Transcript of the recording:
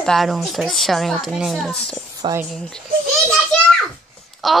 Battle and start shouting out their names and start fighting. Oh!